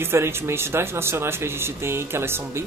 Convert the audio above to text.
Diferentemente das nacionais que a gente tem aí, que elas são bem